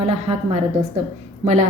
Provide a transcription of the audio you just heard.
मला हाक मारत असतं. मला.